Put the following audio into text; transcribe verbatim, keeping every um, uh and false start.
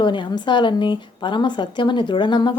అంశాలన్నీ పరమ సత్యమని దృఢ నమ్మకం.